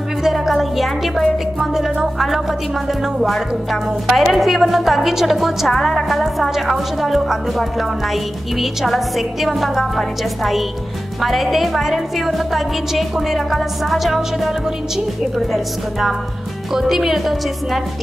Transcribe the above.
వివిధ రకాల యాంటీబయోటిక్ మందులను, అలోపతి మందులను వాడుతుంటాము. వైరల్ ఫీవర్ను తగ్గించుటకు చాలా రకాల సహజ ఔషధాలు అందుబాటులో ఉన్నాయి. ఇవి చాలా శక్తివంతంగా పనిచేస్తాయి. మరైతే వైరల్ ఫీవర్ను తగ్గించే కొన్ని రకాల సహజ ఔషధాల గురించి ఇప్పుడు తెలుసుకుందాం. కొత్తిమీరతో చేసిన